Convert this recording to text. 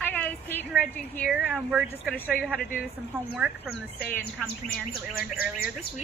Hi guys, Kate and Reggie here. We're just going to show you how to do some homework from the stay and come commands that we learned earlier this week.